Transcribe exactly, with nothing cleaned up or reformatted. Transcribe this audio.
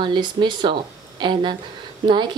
This midsole and Nike.